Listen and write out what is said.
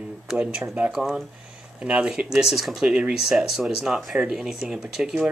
Go ahead and turn it back on. And now this is completely reset, so it is not paired to anything in particular.